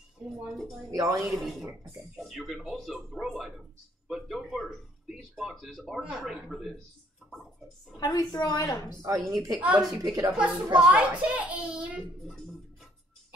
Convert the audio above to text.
In one place. We all need to be here. Okay. You can also throw items, but don't worry, these foxes are trained for this. How do we throw items? Oh, you need to pick. Once you pick it up, you Press need to press Y to aim.